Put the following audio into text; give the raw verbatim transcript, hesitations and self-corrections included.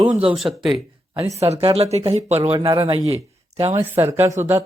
पळून जाऊ शकते आणि सरकारला ते काही परवडणारं नाहीये. त्यामुळे सरकार सुद्धा.